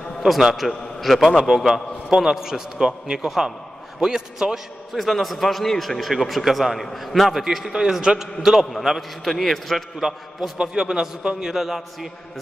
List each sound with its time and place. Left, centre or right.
0.2 s a man's voice: centre
4.9 s a man's voice: centre
7.7 s a man's voice: centre
9.9 s a man's voice: centre